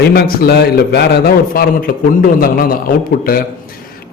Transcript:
ஐமேக்ஸில் இல்லை வேறு ஏதாவது ஒரு ஃபார்மேட்டில் கொண்டு வந்தாங்கன்னா அந்த அவுட்புட்டை.